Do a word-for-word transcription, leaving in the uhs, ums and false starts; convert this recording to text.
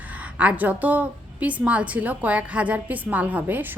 আর যত পিস মাল ছিল, কয়েক হাজার পিস মাল হবে।